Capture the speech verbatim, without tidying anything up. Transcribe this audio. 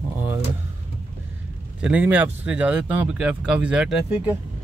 और चलें जी, मैं आपसे इजाज़त देता हूँ, अभी काफ़ी ज़्यादा ट्रैफिक है।